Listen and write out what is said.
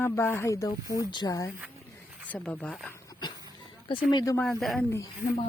Bahay daw po dyan sa baba. Kasi may dumadaan eh ng mga